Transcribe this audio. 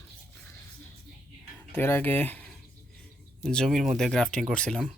তো এর আগে জমির মধ্যে গ্রাফটিং করছিলাম।